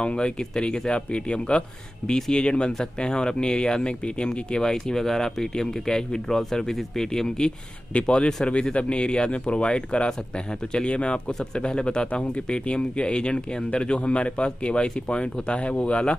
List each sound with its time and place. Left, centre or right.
0.0 s speech: left
2.0 s speech: centre
2.3 s speech: left
7.9 s speech: left